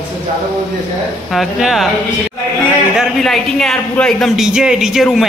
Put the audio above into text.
ज्यादा बोल दिया शायद। अच्छा, इधर भी लाइटिंग है यार, पूरा एकदम डीजे रूम है।